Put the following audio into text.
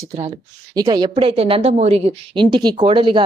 చిత్రాలు. ఇక ఎప్పుడైతే నందమూరి ఇంటికి కోడలిగా